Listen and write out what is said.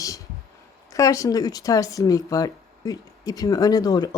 Karşımda 3 ters ilmek var. İpimi öne doğru